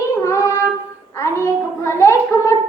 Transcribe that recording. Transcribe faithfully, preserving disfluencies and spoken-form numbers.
हा. आणि एक भलेक.